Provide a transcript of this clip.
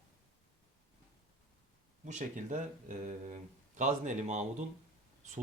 Bu şekilde Gazneli Mahmud'un.